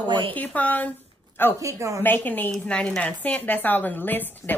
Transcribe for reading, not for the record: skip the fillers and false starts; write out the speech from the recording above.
One coupon. Oh, keep going. Making these 99 cents. That's all in the list that